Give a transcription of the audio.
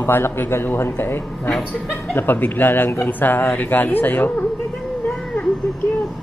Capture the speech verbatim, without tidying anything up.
Balak regaluhan ka eh. Na, napabigla lang doon sa regalo sa'yo. Oh, ang gaganda. Ang cute.